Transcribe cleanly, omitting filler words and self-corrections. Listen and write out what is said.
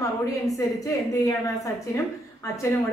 മറുപടി അനുസരിച്ച് എന്ത് ചെയ്യാണ്? സച്ചിനും അച്ഛനും കൂടെ.